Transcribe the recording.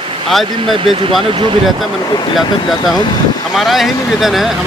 आए दिन मैं बेजुबानों जो भी रहता है मैं उनको खिलाता पिलाता हूँ। हमारा यही निवेदन है।